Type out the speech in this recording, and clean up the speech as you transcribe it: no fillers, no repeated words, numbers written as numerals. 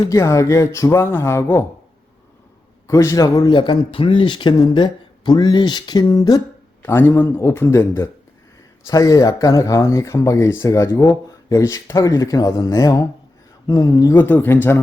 특이하게 주방하고 거실하고를 약간 분리시켰는데 분리시킨 듯 아니면 오픈된 듯 사이에 약간의 강이 칸박에 있어 가지고 여기 식탁을 이렇게 놔뒀네요. 이것도 괜찮은.